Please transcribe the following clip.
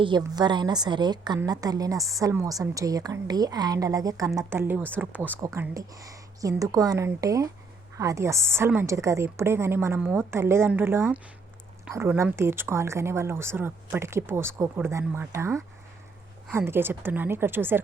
ఎవరైనా సరే కన్న తల్లిని అస్సలు మోసం చేయకండి. అండ్ అలాగే కన్న తల్లి ఉసురు పోసుకోకండి. ఎందుకు అనంటే అది అస్సలు మంచిది కాదు. ఎప్పుడే కానీ మనము తల్లిదండ్రుల రుణం తీర్చుకోవాలి కానీ వాళ్ళ ఉసురు ఎప్పటికీ పోసుకోకూడదు అనమాట. అందుకే చెప్తున్నాను. ఇక్కడ చూసారు.